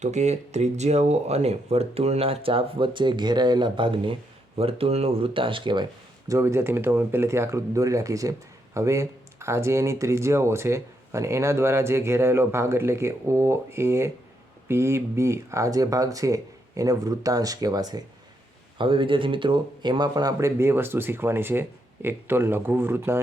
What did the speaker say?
તો કે ત્રિજ્યાઓ અને વર્તુળના ચાપ વચ્ચે ઘેરાયેલા ભાગને વર્તુળનું વૃત્તાંશ કહેવાય. જો વિદ્યાર્થી મિત્રો, મેં પહેલેથી આકૃતિ દોરી રાખી છે. હવે આ જે એની ત્રિજ્યાઓ છે અને એના દ્વારા જે ઘેરાયેલો ભાગ એટલે કે OAPB, આ જે ભાગ છે એને વૃત્તાંશ કહેવાશે. હવે વિદ્યાર્થી મિત્રો, એમાં પણ આપણે બે વસ્તુ શીખવાની છે. એક તો લઘુ વૃત્તાંશ.